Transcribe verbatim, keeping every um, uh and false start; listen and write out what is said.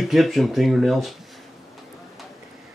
Tips and fingernails.